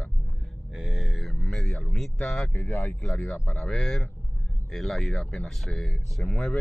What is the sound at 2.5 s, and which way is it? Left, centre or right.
Speech, left.